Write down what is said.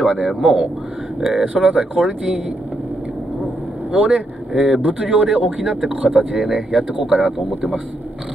はね、もう、そのあたりクオリティをね、物量で補っていく形でね、やっていこうかなと思ってます。